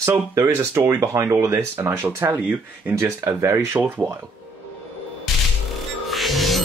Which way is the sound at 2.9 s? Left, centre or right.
Right.